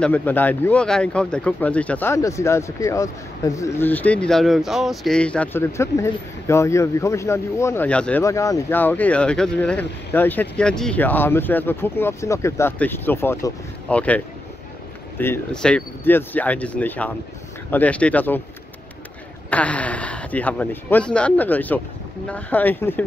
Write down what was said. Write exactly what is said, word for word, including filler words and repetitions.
Damit man da in die Uhr reinkommt, dann guckt man sich das an, das sieht alles okay aus, dann stehen die da nirgends aus, gehe ich da zu dem Typen hin, ja hier, wie komme ich denn an die Uhren ran? Ja, selber gar nicht, ja okay, äh, können Sie mir helfen? Ja, ich hätte gern die hier, ah, müssen wir erstmal gucken, ob es die noch gibt, dachte ich sofort so, okay, die, safe, die jetzt die einen, die sie nicht haben. Und der steht da so, ah, die haben wir nicht. Und eine andere, ich so, nein,